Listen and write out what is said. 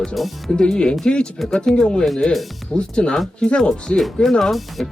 거죠. 근데 이 NTH100 같은 경우에는 boost나 희생 없이 꽤나